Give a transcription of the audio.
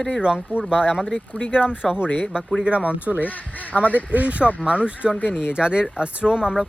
এই রংপুর বা আমাদের এই কুড়িগ্রাম শহরে বা কুড়িগ্রাম অঞ্চলে আমাদের এই সব মানুষজনকে নিয়ে যাদের শ্রম আমরা।